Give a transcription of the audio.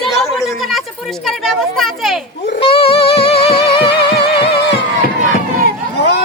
দোকান আছে, পুরস্কারের ব্যবস্থা আছে।